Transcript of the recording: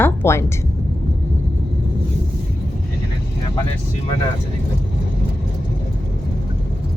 Point. এখানে নেপালের সীমানা আছে দেখবেন।